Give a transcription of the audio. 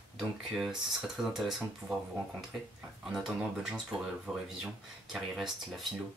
Donc ce serait très intéressant de pouvoir vous rencontrer. En attendant, bonne chance pour vos révisions, car il reste la philo.